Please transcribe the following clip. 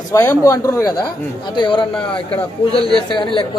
స్వయంభూ అంటున్నారు కదా, అంటే ఎవరన్నా ఇక్కడ పూజలు చేస్తే కానీ లేకపోతే.